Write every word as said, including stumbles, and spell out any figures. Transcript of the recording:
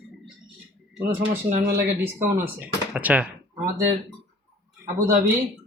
কোনো সমস্যা নেই, আপনার লাগে ডিসকাউন্ট আছে। আচ্ছা। আমাদের আবুধাবি।